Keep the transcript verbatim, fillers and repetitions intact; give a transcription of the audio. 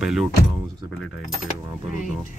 पहले उठता हूँ, सबसे पहले टाइम पे वहाँ पर होता हूँ।